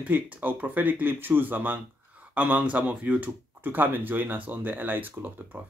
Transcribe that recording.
Picked or prophetically choose among some of you to come and join us on the Elite School of the Prophet.